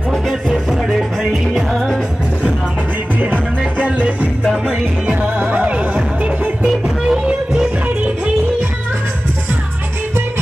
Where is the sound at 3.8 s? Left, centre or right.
Right.